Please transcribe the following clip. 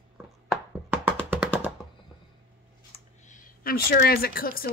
I'm sure as it cooks a